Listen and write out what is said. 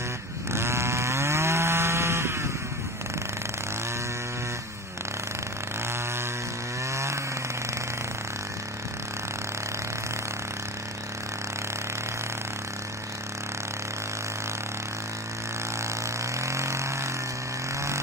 (no speech)